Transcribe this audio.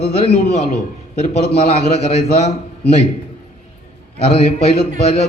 जरी निवडून आलो तरी परत मला आग्रह करायचा नाही, कारण हे पहिलं पहिलं.